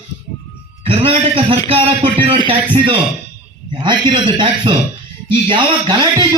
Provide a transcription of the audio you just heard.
ಕರ್ನಾಟಕ ಸರ್ಕಾರ ಕೊಟ್ಟಿರೋ ಟ್ಯಾಕ್ಸ್ ಇದು, ಹಾಕಿರೋದು ಟ್ಯಾಕ್ಸ್. ಈಗ ಯಾವ ಗಲಾಟೆ.